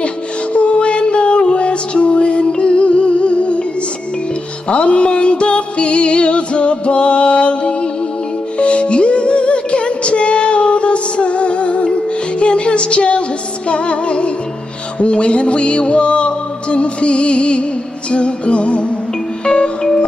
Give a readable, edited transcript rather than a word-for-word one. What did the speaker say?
When the west wind moves among the fields of barley, you can tell the sun in his jealous sky when we walked in fields of gold.